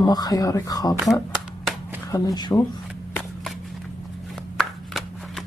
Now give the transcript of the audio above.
ما خيارك خاطئ. خلينا نشوف.